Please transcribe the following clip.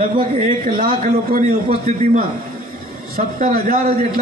લગભગ 1 લાખ લોકોની ઉપસ્થિતિમાં 17,000 જેટલા.